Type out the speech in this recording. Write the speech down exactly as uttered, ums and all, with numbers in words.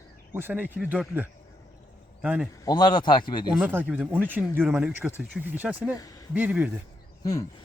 Bu sene ikili dörtlü. Yani Onları da takip ediyorsun. Onları takip ediyorum. Onun için diyorum hani üç katı. Çünkü geçen sene bir birdi. Hı.